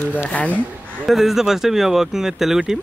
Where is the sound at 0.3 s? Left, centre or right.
Left.